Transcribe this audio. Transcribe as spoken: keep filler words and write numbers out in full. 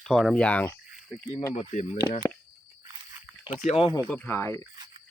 ท่อน้ำยาง ตะกี้มันบ่เต็มเลยนะ มันสิอ้อหกกับผาย